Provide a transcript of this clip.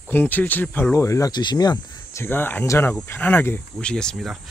0778로 연락 주시면 제가 안전하고 편안하게 모시겠습니다.